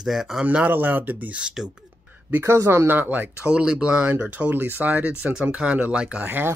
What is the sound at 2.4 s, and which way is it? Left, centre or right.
Speech, right.